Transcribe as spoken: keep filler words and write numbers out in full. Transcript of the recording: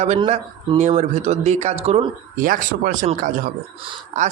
না, নিয়মের ভেতর দিয়ে কাজ করুন, একশো পার্সেন্ট কাজ হবে।